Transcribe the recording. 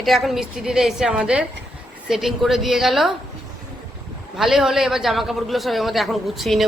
এটা এখন মিস্ত্রিরা এসে আমাদের সেটিং করে দিয়ে গেল, ভালোই হলো। এবার জামা কাপড়গুলো সব এর মধ্যে এখন গুছিয়ে নেব।